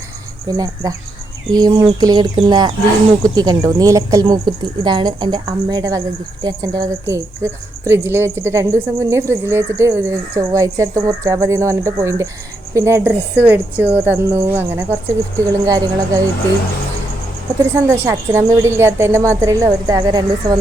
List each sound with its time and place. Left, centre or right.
0.4 s a woman's voice: centre
17.7 s a woman's voice: centre